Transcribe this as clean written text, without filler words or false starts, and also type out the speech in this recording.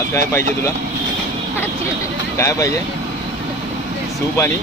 आज काय पाहिजे तुला? काय पाहिजे? सूप आणि.